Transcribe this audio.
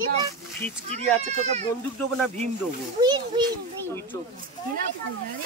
ফিচকিরি আছে, তোকে বন্দুক দেবো না ভীম দেবো? তুই চোখ।